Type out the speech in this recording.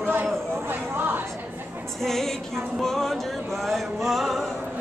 Take you wonder by wonder.